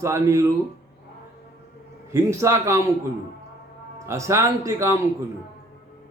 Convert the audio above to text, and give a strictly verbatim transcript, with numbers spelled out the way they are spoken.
పాకిస్తానీలు హింసాకాముకులు, అశాంతి కాముకులు.